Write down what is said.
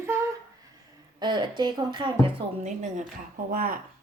เออเจค่อนข้างจะโทรมนิดนึงอะค่ะ เพราะว่า